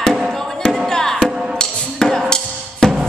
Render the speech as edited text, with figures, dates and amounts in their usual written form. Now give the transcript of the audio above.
Going in the dark, going in the dark.